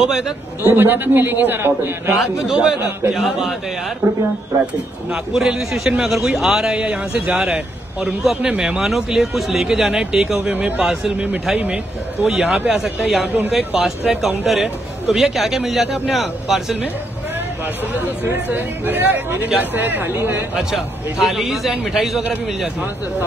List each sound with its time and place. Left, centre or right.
0.0 s a man's voice: centre
0.7 s speech: right
2.1 s a man's voice: centre
5.1 s a man's voice: centre
11.5 s a man's voice: right
12.3 s a man's voice: centre
13.0 s a man's voice: centre
17.9 s speech: right
20.5 s a man's voice: centre